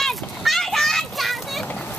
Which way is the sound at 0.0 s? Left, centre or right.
Centre.